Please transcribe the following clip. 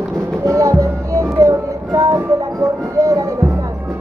En la vertiente oriental de la cordillera de los Andes.